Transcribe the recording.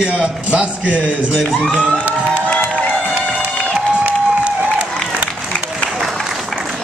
Vasquez, ladies and gentlemen.